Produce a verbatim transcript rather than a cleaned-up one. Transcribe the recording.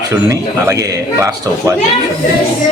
అధ్యక్షుడిని, అలాగే రాష్ట్ర ఉపాధ్యక్షుడిని.